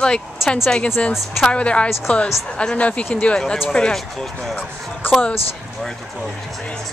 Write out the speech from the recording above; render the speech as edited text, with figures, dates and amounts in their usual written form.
Like 10 seconds and try with your eyes closed. I don't know if you can do it. That's pretty hard. Close my eyes. Closed. All right, they're closed.